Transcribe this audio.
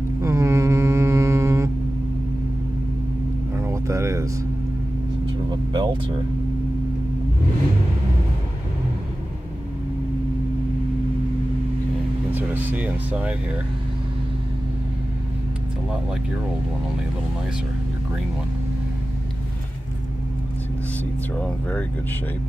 I don't know what that is. Some sort of a belt or... Okay, you can sort of see inside here. It's a lot like your old one, only a little nicer, your green one. See, the seats are all in very good shape.